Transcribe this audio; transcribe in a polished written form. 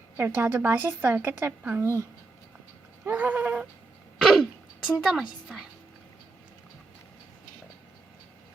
이렇게 아주 맛있어요, 케찰빵이. 진짜 맛있어요.